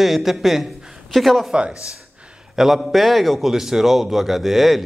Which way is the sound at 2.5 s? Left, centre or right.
Centre.